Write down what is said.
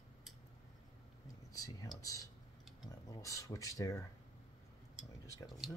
You can see how it's on that little switch there. We just got a little.